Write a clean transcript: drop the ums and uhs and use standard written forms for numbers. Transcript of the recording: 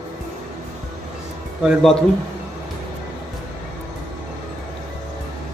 Toilet bathroom.